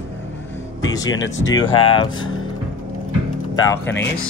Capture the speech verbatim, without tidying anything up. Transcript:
These units do have balconies.